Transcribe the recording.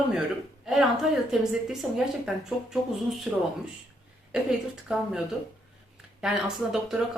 Eğer Antalya'da temizlettiysem gerçekten çok çok uzun süre olmuş. Epeydir tıkanmıyordu. Yani aslında doktora